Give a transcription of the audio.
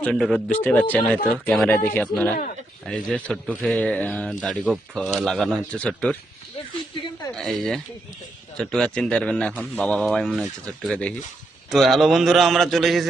প্রচন্ড রোদ, বুঝতে পারছেন হয়তো ক্যামেরায় দেখি আপনারা। এই যে ছোট্টুকে দাড়ি গোপ লাগানো হচ্ছে ছোট্টুর। এই যে ছোট্টুকে আর চিনতে পারবেন না এখন, বাবা বাবাই মনে হচ্ছে ছোট্টুকে দেখি। তো হ্যালো বন্ধুরা, আমরা চলে এসেছি।